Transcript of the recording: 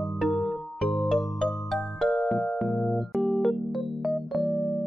(no speech)